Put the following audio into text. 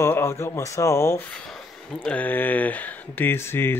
I got myself a DC